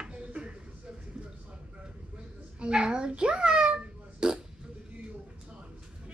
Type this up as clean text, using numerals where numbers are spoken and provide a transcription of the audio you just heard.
Hello, job.